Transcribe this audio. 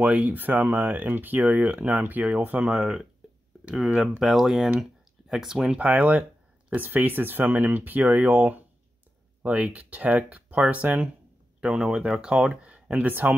White from a Imperial, not Imperial, from a Rebellion X-Wing pilot. This face is from an Imperial, like, tech person. Don't know what they're called. And this helmet